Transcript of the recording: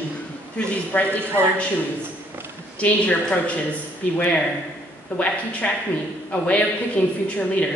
Through these brightly colored chewies. Danger approaches, beware. The wacky track meet, a way of picking future leaders.